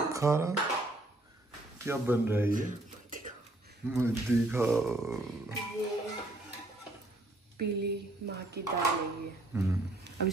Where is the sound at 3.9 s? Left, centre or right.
Centre.